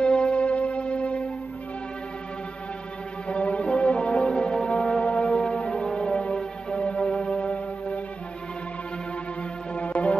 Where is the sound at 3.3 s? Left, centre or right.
Left.